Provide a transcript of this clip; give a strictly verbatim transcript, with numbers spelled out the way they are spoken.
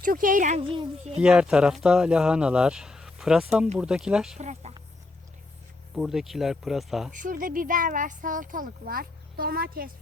Çok eğlenceli bir şey. Diğer tarafta lahanalar. Pırasa mı buradakiler? Pırasa. Buradakiler pırasa. Şurada biber var, salatalık var, domates.